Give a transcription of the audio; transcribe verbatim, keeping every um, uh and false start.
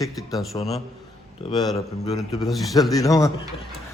Çektikten sonra, tövbe yarabbim, görüntü biraz güzel değil ama.